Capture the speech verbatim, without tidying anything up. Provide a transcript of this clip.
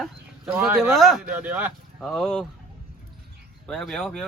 ચમચો દેવા? દેવા. હો, બેહો બેહો.